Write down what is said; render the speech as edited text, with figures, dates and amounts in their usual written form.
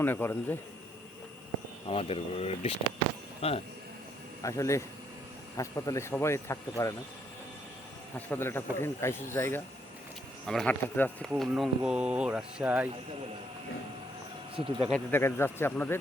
মনে করেন যে আমাদের ডিস্টার্ব। হ্যাঁ, আসলে হাসপাতালে সবাই থাকতে পারে না, হাসপাতালে একটা কঠিন ক্রাইসিস জায়গা। আমরা হাঁটতে হাঁটতে যাচ্ছি পূর্ণাঙ্গ রাজশাহী সিটি দেখাইতে দেখাইতে যাচ্ছি আপনাদের।